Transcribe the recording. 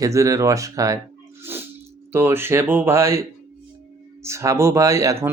খেজুরের রস খায়। তো সেবু ভাই, সাবু ভাই এখন।